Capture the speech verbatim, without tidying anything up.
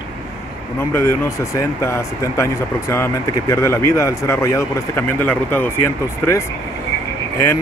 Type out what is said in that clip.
Un hombre de unos sesenta a setenta años aproximadamente que pierde la vida al ser arrollado por este camión de la ruta doscientos tres en